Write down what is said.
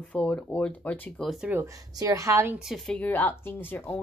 Forward or to go through. So you're having to figure out things your own.